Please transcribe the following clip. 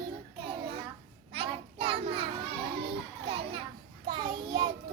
நிற்கலாம், வட்டமாக நிற்கலாம், கையை.